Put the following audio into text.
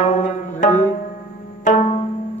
ري.